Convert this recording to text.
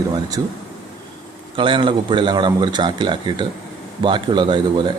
തീരുമാനിച്ചു. കളയാനുള്ള കുപ്പികളെല്ലാം കൂടെ നമുക്കൊരു ചാക്കിലാക്കിയിട്ട് ബാക്കിയുള്ളതായി ഇതുപോലെ.